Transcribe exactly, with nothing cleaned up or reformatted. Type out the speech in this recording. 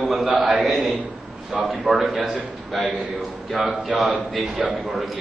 वो बंदा आएगा ही नहीं तो आपकी प्रोडक्ट क्या से बाय करेगा? क्या क्या देख के आपकी प्रोडक्ट?